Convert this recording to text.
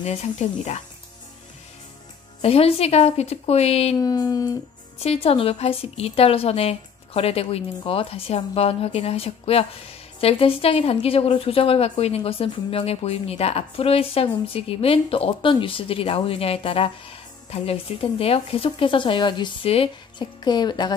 있는 상태입니다. 자, 현 시각 비트코인 7,582달러 선에 거래되고 있는 거 다시 한번 확인을 하셨고요. 자, 일단 시장이 단기적으로 조정을 받고 있는 것은 분명해 보입니다. 앞으로의 시장 움직임은 또 어떤 뉴스들이 나오느냐에 따라 달려 있을 텐데요. 계속해서 저희와 뉴스 체크해 나가.